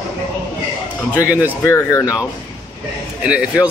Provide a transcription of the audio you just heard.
I'm drinking this beer here now, and it feels